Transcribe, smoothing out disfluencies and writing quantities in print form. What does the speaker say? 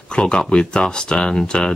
clog up with dust and